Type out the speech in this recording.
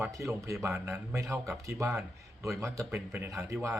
วัดที่โรงพยาบาลนั้นไม่เท่ากับที่บ้าน โดยมักจะเป็นไปในทางที่ว่า